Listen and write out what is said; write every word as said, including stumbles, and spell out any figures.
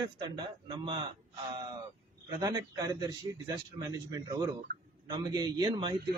ತಂಡ ನಮ್ಮ ಆ, ಪ್ರಧಾನ ಕಾರ್ಯದರ್ಶಿ ಡಿಸಾಸ್ಟರ್ ಮ್ಯಾನೇಜ್ಮೆಂಟ್ ರವರು ನಮಗೆ ಏನ್ ಮಾಹಿತಿ.